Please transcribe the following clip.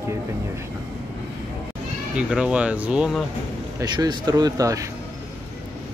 Конечно. Игровая зона. А еще есть второй этаж.